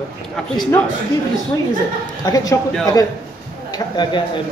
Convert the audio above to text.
But it's not stupidly sweet, is it? I get chocolate. No. I get.